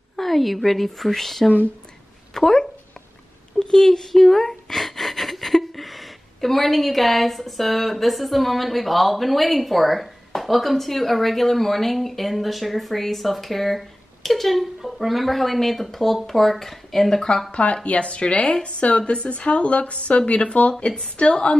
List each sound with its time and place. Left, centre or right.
0.1 s a woman's voice: centre
2.3 s a sound: centre
3.5 s speech: centre
17.5 s a woman's voice: left
20.8 s a woman's voice: left